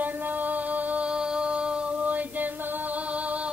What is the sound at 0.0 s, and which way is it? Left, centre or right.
Music, right.